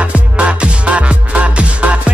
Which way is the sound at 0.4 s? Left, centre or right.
Right.